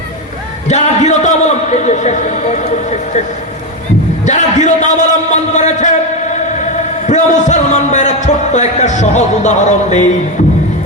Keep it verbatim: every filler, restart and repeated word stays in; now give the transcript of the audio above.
যারা দৃঢ়তা অবলম্বন, যারা দৃঢ়তা অবলম্বন করেছে, প্রিয় মুসলমান ভাইরা, ছোট্ট একটা সহজ উদাহরণ দেই।